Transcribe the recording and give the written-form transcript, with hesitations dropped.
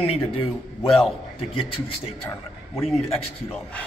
You need to do well to get to the state tournament? What do you need to execute on?